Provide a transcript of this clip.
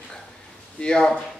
Ja.